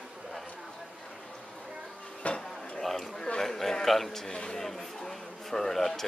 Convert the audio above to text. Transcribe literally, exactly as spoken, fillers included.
And then continue further.